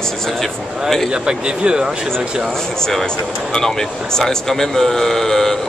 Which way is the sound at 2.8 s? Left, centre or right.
Centre.